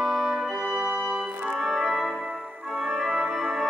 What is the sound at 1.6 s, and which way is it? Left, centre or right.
Music, centre.